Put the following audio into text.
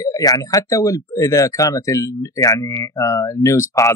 يعني حتى إذا كانت يعني ال news.